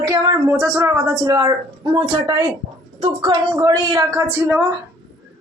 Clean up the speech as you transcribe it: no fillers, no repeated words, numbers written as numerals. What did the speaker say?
কালকে আমার মোচা ছোলার কথা ছিল, আর মোচাটাই দুখান ঘরেই রাখা ছিল।